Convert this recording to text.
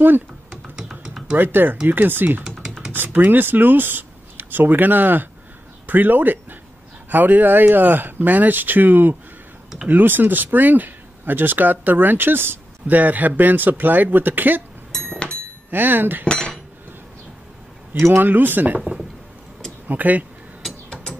One right there, you can see spring is loose, so we're gonna preload it. How did I manage to loosen the spring? I just got the wrenches that have been supplied with the kit, and you unloosen it. Okay.